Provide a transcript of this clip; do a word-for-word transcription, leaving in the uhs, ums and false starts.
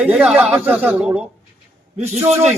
ಹೆಂಗೆ ಆಫೀಸರ್ಸ್ಗಳು ಮಿಸ್ಯೂಸಿಂಗ್.